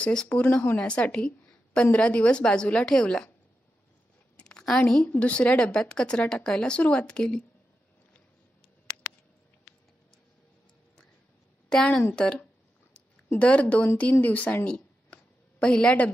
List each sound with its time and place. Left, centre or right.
0.0 s a woman's voice: centre
4.4 s a sound: centre
5.1 s a woman's voice: centre
12.2 s a woman's voice: centre